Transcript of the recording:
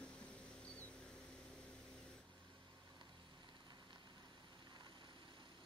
(no speech)